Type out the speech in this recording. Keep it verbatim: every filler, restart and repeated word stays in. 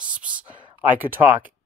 I could talk